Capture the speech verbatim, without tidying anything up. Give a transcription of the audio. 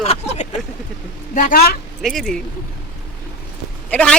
দেখা। দেখেছি, এটা হাই।